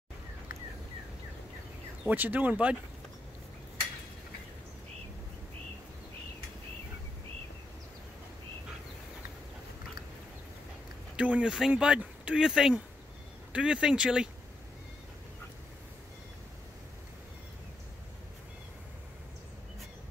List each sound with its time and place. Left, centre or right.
2.0 s speech: right
11.1 s speech: centre